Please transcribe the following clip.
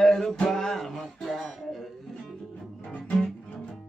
By my side.